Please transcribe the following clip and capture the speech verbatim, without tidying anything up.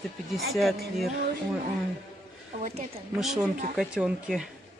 пятьдесят лир. Ой, ой. Вот это мышонки, котенки.